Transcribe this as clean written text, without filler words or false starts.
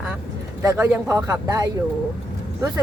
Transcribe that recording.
แต่ก็ยังพอขับได้อยู่ รู้สึก